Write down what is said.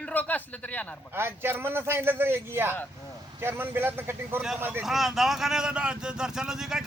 रोख असलं तर येणार बघ. चेअरमन सांगितलं तर एक या. चेअरमन बिलात कटिंग करून तुम्हाला देते. हा, दवाखान्याचा दर्शाला जे काय.